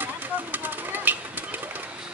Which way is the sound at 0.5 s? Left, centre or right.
Right.